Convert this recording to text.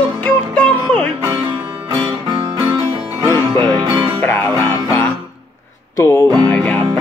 Que o tamanho. Um banho pra lavar, toalha.